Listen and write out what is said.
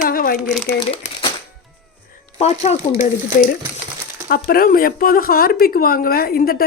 வாங்கியிருக்கேன். இது பாச்சா குண்டு அதுக்கு பேர். அப்புறம் எப்போதும் ஹார்பிக் வாங்குவேன். இந்த